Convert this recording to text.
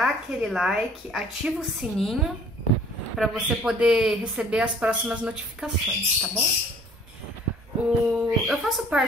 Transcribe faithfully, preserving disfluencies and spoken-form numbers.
Aquele like, ativa o sininho para você poder receber as próximas notificações, tá bom? O... Eu faço parte